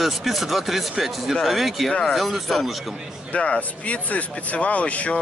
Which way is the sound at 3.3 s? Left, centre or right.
Left.